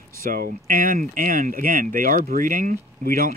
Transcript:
So, and again, they are breeding. We don't